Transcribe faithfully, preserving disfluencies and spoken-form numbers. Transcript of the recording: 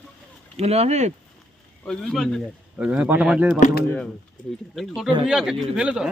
হ্যাঁ, পাটা মারলে পাটা মারলে। ছোট রুই আছে, কিছু ফেলে দাও।